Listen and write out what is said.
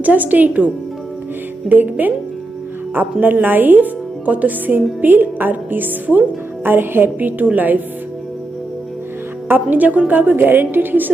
Just এইটুক। দেখবেন আপনার লাইফ কত simple R peaceful R happy to life. আপনি যখন কাউকে গ্যারেন্টেড হিসেবে